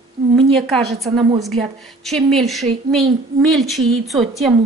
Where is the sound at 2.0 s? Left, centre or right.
Centre.